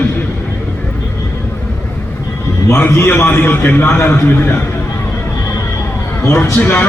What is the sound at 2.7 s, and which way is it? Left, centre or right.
A man's voice, left.